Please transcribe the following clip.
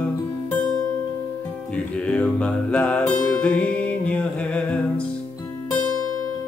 You held my life within your hands.